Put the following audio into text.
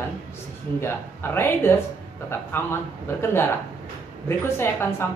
Sehingga riders tetap aman berkendara. Berikut saya akan